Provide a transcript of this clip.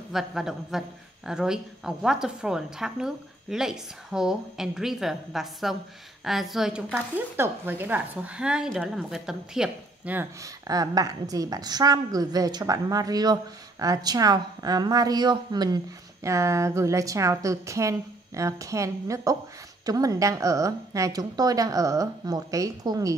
Vật và động vật, rồi waterfall thác nước, lakes hồ and river và sông. Rồi chúng ta tiếp tục với cái đoạn số 2, đó là một cái tấm thiệp. Bạn gì, bạn Sam gửi về cho bạn Mario. Chào Mario, mình gửi lời chào từ Cairns, nước Úc. Chúng tôi đang ở một cái khu nghỉ.